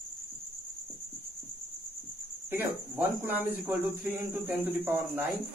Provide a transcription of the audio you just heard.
ठीक है, 1 coulomb is equal to 3 into 10 to the power 9।